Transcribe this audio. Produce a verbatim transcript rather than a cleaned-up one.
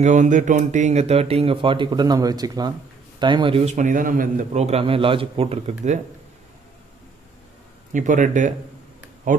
இங்கே வந்து டுவெண்ட்டி, இங்கே தேர்ட்டி, இங்கே ஃபார்ட்டி கூட நம்ம வச்சுக்கலாம். டைமர் யூஸ் பண்ணி தான் நம்ம இந்த ப்ரோக்ராமே லாஜிக் போட்டிருக்கிறது. இப்போ ரெட்டு.